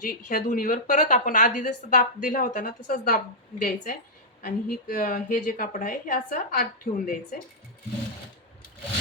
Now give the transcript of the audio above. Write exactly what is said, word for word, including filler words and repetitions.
ह्या दोन्हीवर परत आपण आधी जसं दाब दिला होता ना तसाच दाब द्यायचा आहे आणि ही हे जे कापड आहे हे असं आत ठेवून द्यायचं आहे.